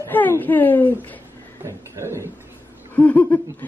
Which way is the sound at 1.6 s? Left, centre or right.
Right.